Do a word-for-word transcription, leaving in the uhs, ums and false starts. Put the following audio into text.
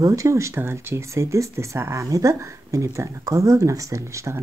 كررتي واشتغلتي سادس تسع أعمدة. بنبدأ نكرر نفس اللي اشتغلناه.